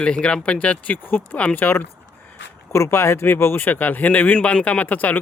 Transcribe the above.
ग्रामपंचायतची खूप आमच्यावर कृपा आहे, तुम्ही बघू शकाल. हे नवीन बांधकाम आता चालू.